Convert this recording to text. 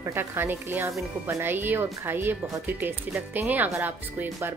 चटपटा खाने के लिए आप इनको बनाइए और खाइए, बहुत ही टेस्टी लगते हैं। अगर आप इसको एक बार